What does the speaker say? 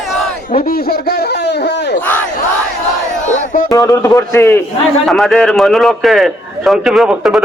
মোদী সরকার হায় হায়। অনুরোধ করছি আমাদের মইনুল হককে সংক্ষিপ্ত বক্তব্য।